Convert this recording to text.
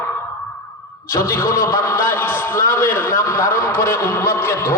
যদি কোনো বান্দা ইসলামের নাম ধারণ করে উম্মতকে।